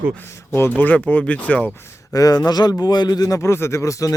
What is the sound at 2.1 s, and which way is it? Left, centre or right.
Speech, left.